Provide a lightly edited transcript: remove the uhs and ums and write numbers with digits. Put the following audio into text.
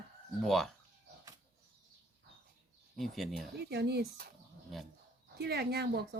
บัว นี่เทียนนี่ล่ะ นี่แถวนี้ แม่น ที่แรกย่างบอก